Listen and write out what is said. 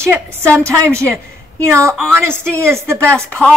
Sometimes you know, honesty is the best policy.